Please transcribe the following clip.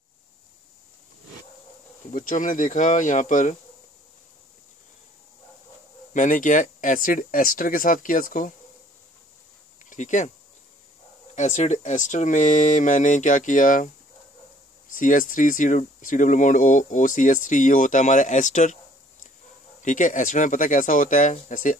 तो बच्चों हमने देखा यहाँ पर मैंने किया है एसिड एस्टर के साथ किया इसको, ठीक है। एसिड एस्टर में मैंने क्या किया, CH3 C double bond O O CH3, ये होता है हमारा एस्टर, ठीक है। एस्टर में पता कैसा होता है, ऐसे।